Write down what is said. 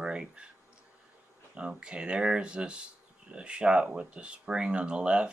Brakes. Okay, there's this shot with the spring on the left.